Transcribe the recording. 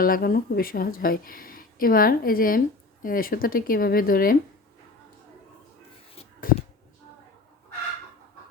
লাগানো খুবই সহজ হয়। এবার এই যে সুতাটাকে এভাবে ধরে।